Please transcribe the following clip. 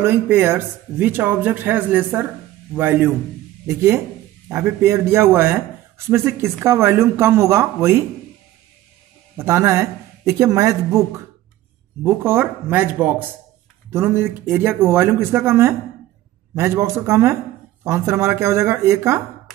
Following pairs which object has lesser volume. देखिए यहाँ पे पेयर दिया हुआ है, उसमें से किसका वॉल्यूम कम होगा वही बताना है। देखिए math book, book और मैच बॉक्स दोनों में एरिया वॉल्यूम किसका कम है, मैच बॉक्स का कम है, तो आंसर हमारा क्या हो जाएगा, ए का।